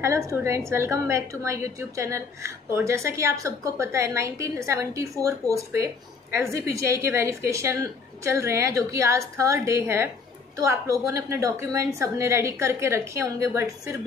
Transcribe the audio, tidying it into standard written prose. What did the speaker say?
Hello students, welcome back to my YouTube channel. और जैसा कि आप सबको पता है 1974 पोस्ट पे SGPGI के वेरिफिकेशन चल रहे हैं, जो कि आज थर्ड डे है। तो आप लोगों ने अपने डॉक्यूमेंट सबने रेडी करके रखे होंगे, बट फिर